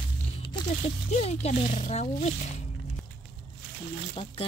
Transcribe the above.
Kecil-kecil cabai rawit. Penampakan.